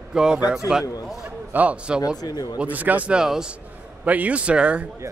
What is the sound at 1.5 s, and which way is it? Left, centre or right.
Speech, right.